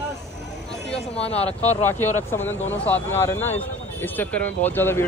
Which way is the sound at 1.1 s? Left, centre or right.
Left.